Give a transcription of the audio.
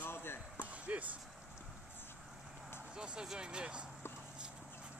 All day. This. He's also doing this.